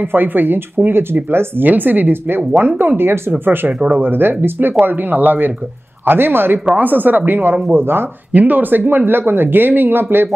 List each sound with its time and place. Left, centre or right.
0.1 s speech: right
1.7 s speech: right
6.0 s speech: right
7.7 s speech: right
8.3 s speech: right